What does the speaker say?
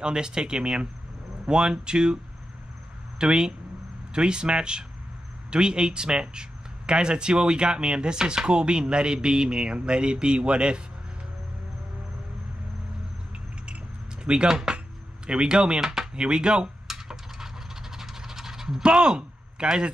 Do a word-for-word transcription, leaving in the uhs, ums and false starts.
On this ticket, man. One, two, three, three smash, three, eight smash. Guys, let's see what we got, man. This is cool bean. Let it be, man. Let it be. What if? Here we go. Here we go, man. Here we go. Boom! Guys, it's